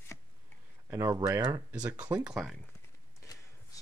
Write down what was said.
And our rare is a Klinklang.